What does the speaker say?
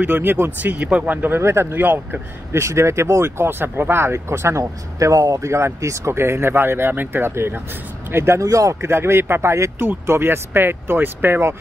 Vi do i miei consigli, poi quando verrete a New York deciderete voi cosa provare e cosa no, però vi garantisco che ne vale veramente la pena. E da New York, da Grey Papaya è tutto, vi aspetto e spero.